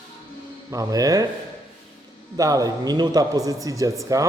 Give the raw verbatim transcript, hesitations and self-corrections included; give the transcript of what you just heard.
Mamy. Dalej, minuta pozycji dziecka.